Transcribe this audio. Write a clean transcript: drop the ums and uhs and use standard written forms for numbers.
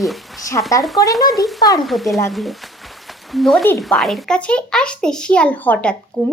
সাঁতার করে নদী পার হতে লাগলো। নদীর পাড়ের কাছে আসতে শিয়াল হঠাৎ কুমির।